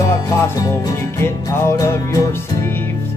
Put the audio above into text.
Thought possible when you get out of your sleeves.